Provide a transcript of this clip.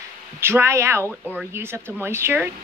dry out or use up the moisture.